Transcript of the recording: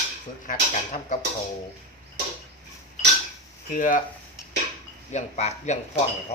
ฝึกหัดการทำกับข้าว เพื่อ เลี้ยงปากเลี้ยงท้องข